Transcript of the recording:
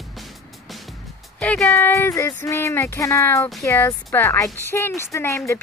Hey guys, it's me, Makenna LPS, but I changed the name to